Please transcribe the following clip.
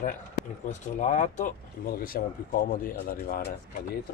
In questo lato, in modo che siamo più comodi ad arrivare qua dietro.